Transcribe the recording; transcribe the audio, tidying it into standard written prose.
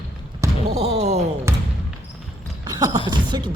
오. 아, 저 새끼.